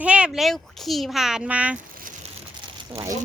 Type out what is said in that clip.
ทพเลยขี่ผ่านมา สวย